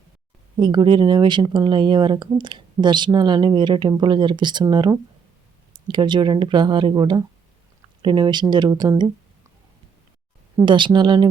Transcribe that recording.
ఈ గుడి రెనోవేషన్ పనులు అయ్యే వరకు దర్శనాలన్నీ వేరే టెంపుల్ జరిపిస్తున్నారు. ఇక్కడ చూడండి, ప్రహారీ కూడా రెనోవేషన్ జరుగుతుంది. దర్శనాలన్నీ.